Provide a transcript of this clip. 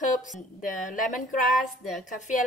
Herbs, the lemongrass, the kaffir.